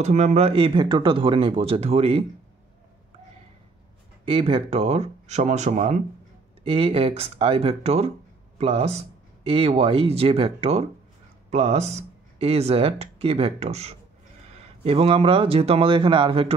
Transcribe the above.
প্রথমে আমরা এই ভেক্টরটা ধরে নেব যে ধরি এ ভেক্টর সমান সমান a x I vector plus a y j vector plus a z k vector। এবং আমরা যেহেতু আমাদের এখানে আর ভেক্টর।